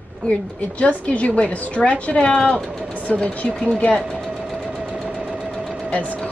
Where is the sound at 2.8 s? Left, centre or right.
Right.